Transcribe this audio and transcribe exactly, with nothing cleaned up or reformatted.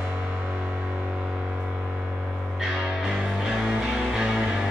(no speech)